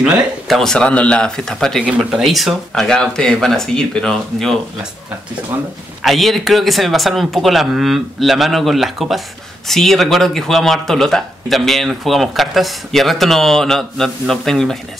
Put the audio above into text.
Estamos cerrando las fiestas patrias aquí en Valparaíso. Acá ustedes van a seguir, pero yo las estoy cerrando. Ayer creo que se me pasaron un poco la mano con las copas. Sí, recuerdo que jugamos harto lota y también jugamos cartas. Y el resto no tengo imágenes.